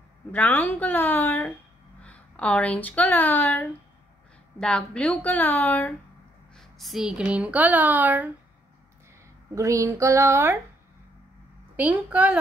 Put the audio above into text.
Brown color, orange color, dark blue color, sea green color, green color, pink color.